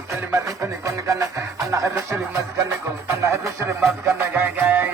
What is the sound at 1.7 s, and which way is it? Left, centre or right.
Music, right.